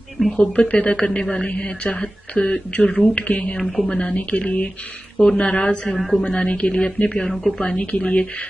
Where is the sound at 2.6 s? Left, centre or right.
Left.